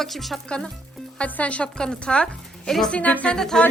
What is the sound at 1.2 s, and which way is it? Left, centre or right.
A woman's voice, left.